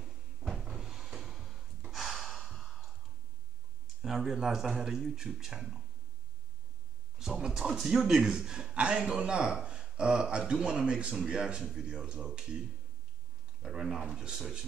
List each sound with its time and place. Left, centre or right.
0.5 s cupboard open or close: centre
1.8 s gasp: centre
4.0 s a sound: centre
4.4 s a man's voice: centre
7.2 s a man's voice: centre
13.6 s a man's voice: centre